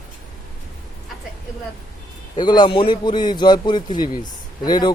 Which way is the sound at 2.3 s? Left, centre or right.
Centre.